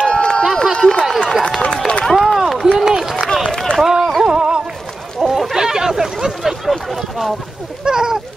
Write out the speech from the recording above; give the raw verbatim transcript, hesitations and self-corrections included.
Das hat super geklappt. Oh, hier nicht. Oh, oh, oh. Geht ja aus der Schussrichtung drauf.